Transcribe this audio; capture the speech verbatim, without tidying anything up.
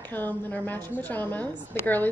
Home in our matching pajamas. The girlies.